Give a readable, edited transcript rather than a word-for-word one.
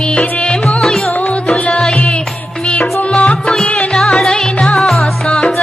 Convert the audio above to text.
మీరేమో యోధులాయే, మీకు మాకు ఏనాడైనా.